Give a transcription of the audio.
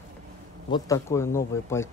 Вот такое новое пальто.